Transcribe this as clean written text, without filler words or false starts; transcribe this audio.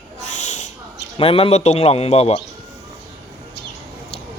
มันบ่ตรงร่องบ่